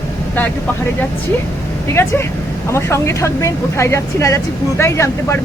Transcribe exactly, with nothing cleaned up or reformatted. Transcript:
তাই একটু পাহাড়ে যাচ্ছি, ঠিক আছে? আমার সঙ্গে থাকবেন, কোথায় যাচ্ছি না যাচ্ছি পুরোটাই জানতে পারবেন।